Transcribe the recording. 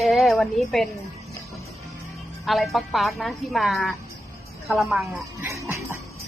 วันนี้เป็น อะไรปักๆนะที่มา คารามังอะ